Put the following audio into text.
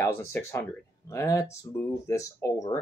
Let's move this over.